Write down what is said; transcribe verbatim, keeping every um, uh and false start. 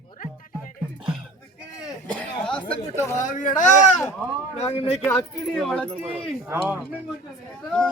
ஆசைப்பட்ட வாவியடா, நாங்க இன்னைக்கு அக்கினியை வளர்த்தி இன்னும் கொஞ்சம் நேரம்.